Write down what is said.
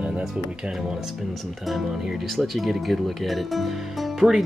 And that's what we kind of want to spend some time on here. Just let you get a good look at it. Pretty